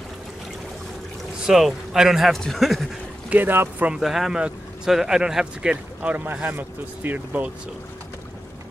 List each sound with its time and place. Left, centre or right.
1.4 s a man's voice: centre
3.3 s speech: right
3.9 s speech: centre; by 7.5 s right